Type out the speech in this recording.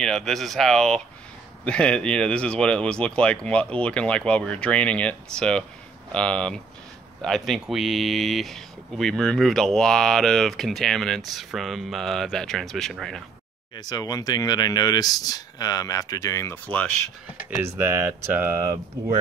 This is how, this is what it was looking like while we were draining it. So I think we removed a lot of contaminants from that transmission right now. Okay, so one thing that I noticed after doing the flush is that where